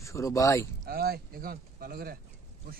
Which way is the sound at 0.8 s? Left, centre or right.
Right.